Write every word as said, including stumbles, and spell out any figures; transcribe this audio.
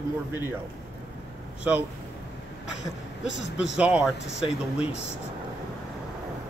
More video. So this is bizarre to say the least.